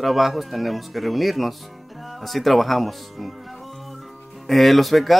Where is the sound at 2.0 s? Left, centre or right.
Centre.